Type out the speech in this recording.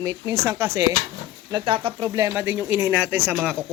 Minsan kasi, nagkakaproblema din yung inahin natin sa mga kuko.